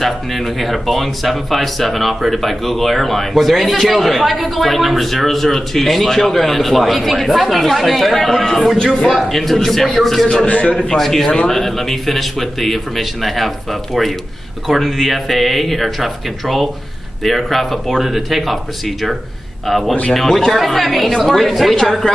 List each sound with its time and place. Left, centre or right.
0.0 s speech: centre
8.7 s a man's voice: left
9.0 s a man's voice: centre
10.2 s a man's voice: left
11.0 s a man's voice: centre
14.7 s speech: centre
17.9 s speech: centre
19.7 s a man's voice: centre
22.0 s music: left